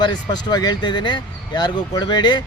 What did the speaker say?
ಬಾರಿ ಸ್ಪಷ್ಟವಾಗಿ ಹೇಳ್ತಾ ಇದ್ದೀನಿ, ಯಾರಿಗೂ ಕೊಡಬೇಡಿ.